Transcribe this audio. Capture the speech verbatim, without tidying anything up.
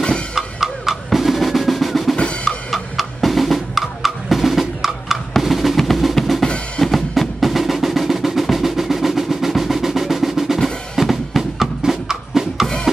(no speech)